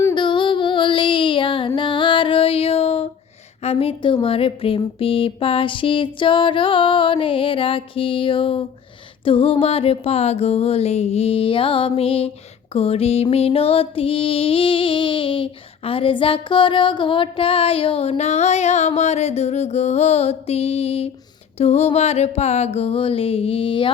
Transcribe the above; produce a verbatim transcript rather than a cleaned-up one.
বন্ধু বলিয়া না রইও, আমি তোমার প্রেম পিপাসী চরণে রাখিও। তোমার পাগলেই আমি করি মিনতি, আর যা কর ঘটায় নাই আমার দুর্গতি। তোমার পাগলেই।